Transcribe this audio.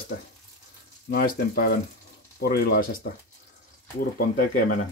Naistenpäivän porilaisesta Urpon tekemänä.